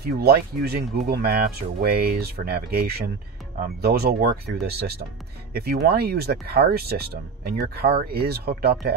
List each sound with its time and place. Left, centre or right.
0.2 s speech: right